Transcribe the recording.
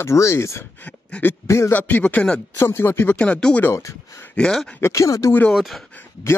Raise. It bill that people cannot, something that people cannot do without. Yeah? You cannot do without.